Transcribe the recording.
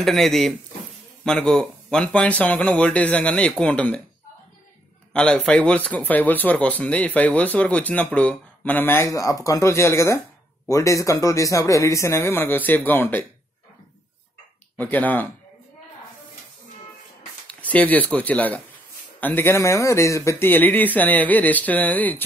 అనేది మనకు 1.7 కన్నా వోల్టేజ్ కన్నా ఎక్కువ ఉంటుంది. అలా 5 వోల్ట్స్ వరకు వస్తుంది. ఈ 5 వోల్ట్స్ వరకు వచ్చినప్పుడు మనం మ్యాక్సిమం కంట్రోల్ చేయాలి కదా, వోల్టేజ్ కంట్రోల్ చేసినప్పుడు ఎల్ఈడీస్ అనేవి మనకు సేఫ్గా ఉంటాయి. ఓకేనా, సేవ్ చేసుకోవచ్చు ఇలాగా. అందుకని మేము ప్రతి ఎల్ఈడీస్ అనేవి రెజిస్టర్ అనేది.